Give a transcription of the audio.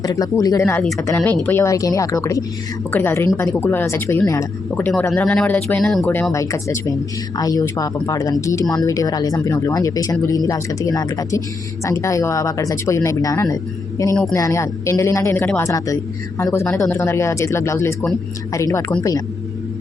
పెరట్లకు ఉల్లిగడ్డ నార తీసుకొస్తానని పోయింది. పోయే వారికి ఏంది, అక్కడ ఒకటి ఒకటి కాదు రెండు పంది కుక్కలు చచ్చిపోయి ఉన్నాయి ఆడ. ఒకటేమో రంధ్రంలోనే వాడు చచ్చిపోయినది, ఇంకోటేమో బయటకు వచ్చి చచ్చిపోయింది. అయ్యో పాపం పాడు కానీ గీటి మందు పెట్టి ఎవరు అల్లే చంపిన వాళ్ళు అని చెప్పేసి అని బులిగింది. లాస్ట్కి వచ్చి నా దగ్గరికి వచ్చి సంగీత అయ్యో అవి అక్కడ చచ్చిపోయి ఉన్నాయి బిడ్డ అని అన్నది. నేను ఊపుకునేదాన్ని కాదు, ఎండలేనంటే ఎందుకంటే వాసన వస్తుంది, అందుకోసమని తొందర తొందరగా చేతిలో గ్లౌజులు వేసుకొని ఆ రెండు పట్టుకొని పోయినా.